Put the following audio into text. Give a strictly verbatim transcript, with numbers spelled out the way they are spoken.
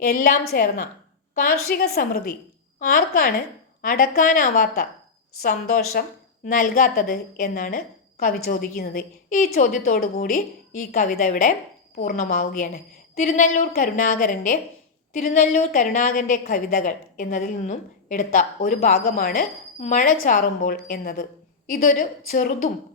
എല്ലാം ചേർന്ന കാർഷിക സമൃദ്ധി ആർക്കാണ് അടക്കാനാവാത്ത സന്തോഷം നൽകാത്തത് എന്നാണ് കവി ചോദിക്കുന്നത്. ഈ ചോദ്യത്തോടു കൂടി ഈ കവിത ഇവിടെ പൂർണ്ണമാവുകയാണ്. തിരുനല്ലൂർ കരുണാകരന്റെ തിരുനല്ലൂർ കരുണാകരന്റെ കവിതകൾ എന്നതിൽ നിന്നും എടുത്ത ഒരു ഭാഗമാണ് മഴ ചാറുമ്പോൾ എന്നത്. ഇതൊരു ചെറുതും.